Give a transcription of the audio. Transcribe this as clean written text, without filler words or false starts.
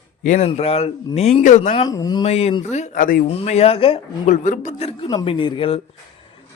ஏனென்றால் நீங்கள் தான் உண்மை என்று அதை உண்மையாக உங்கள் விருப்பத்திற்கு நம்பினீர்கள்.